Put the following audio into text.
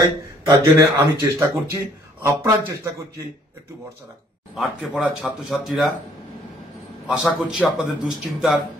তার জন্য আমি চেষ্টা করছি, আপ্রাণ চেষ্টা করছি, একটু ভরসা রাখুন। আটকে পড়া ছাত্রছাত্রীরা, আশা করছি আপনাদের দুশ্চিন্তার।